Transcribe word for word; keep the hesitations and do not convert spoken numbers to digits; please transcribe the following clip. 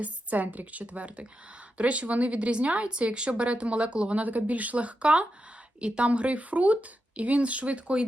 Escentric четвертий. До речі, вони відрізняються. Якщо берете молекулу, вона така більш легка, і там грейпфрут, і він швидко йде.